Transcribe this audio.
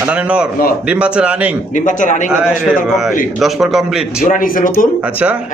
ডানে নর। নর। ডিম বাচ্চা রানিং। ডিম বাচ্চা রানিং, 10 পর কমপ্লিট। 10 পর কমপ্লিট। জোড়া নিচে নতুন। আচ্ছা।